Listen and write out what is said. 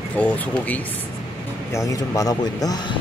오, 소고기 양이 좀 많아 보인다.